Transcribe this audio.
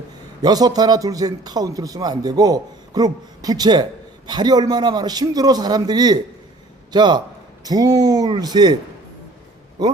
여섯 하나 둘 셋 카운트로 쓰면 안 되고, 그리고 부채 발이 얼마나 많아 힘들어 사람들이. 자, 둘, 셋. 어?